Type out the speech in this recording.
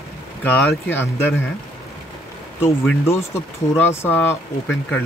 Car के अंदर हैं तो विंडोज़ को थोड़ा सा ओपन कर।